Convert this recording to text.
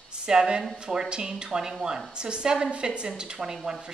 7, 14, 21. So 7 fits into 21 for